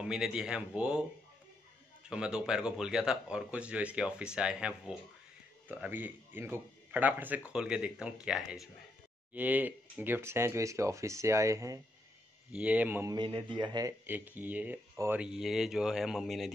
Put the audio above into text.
Mummy ने दिए हैं वो जो मैं दोपहर को भूल गया था, और कुछ जो इसके ऑफिस से आए हैं वो। तो अभी इनको फटाफट से खोल के देखता हूँ क्या है इसमें। ये गिफ्ट्स हैं जो इसके ऑफिस से आए हैं। ये मम्मी ने दिया है एक ये, और ये जो है मम्मी ने।